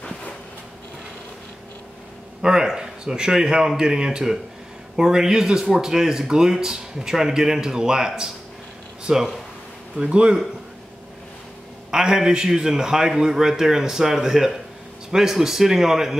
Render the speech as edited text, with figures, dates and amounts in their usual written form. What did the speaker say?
All right, so I'll show you how I'm getting into it. What we're going to use this for today is the glutes and trying to get into the lats. So for the glute, I have issues in the high glute right there in the side of the hip. It's basically sitting on it in